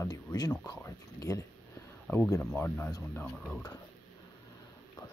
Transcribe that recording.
The original card if you can get it. I will get a modernized one down the road. But